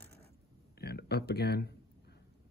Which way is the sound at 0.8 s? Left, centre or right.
Left.